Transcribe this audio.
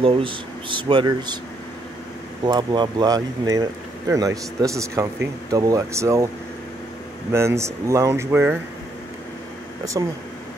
Sweaters, blah, blah, blah, you name it. They're nice. This is comfy. Double XL men's loungewear. Got some.